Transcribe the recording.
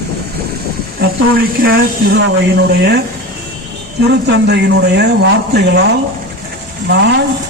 கத்தோலிக்க திருஅவையினுடைய திருத்தந்தையினுடைய வார்த்தைகளால் நான்.